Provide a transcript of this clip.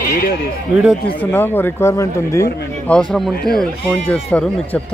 Video తీస్తున్నా, requirement ఉంది, అవసరం ఉంటే ఫోన్ చేస్తారు, మీకు చెప్తారు.